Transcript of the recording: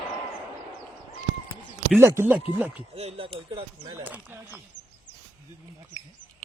ಇಲ್ಲ ಇಲ್ಲ ಇಲ್ಲ.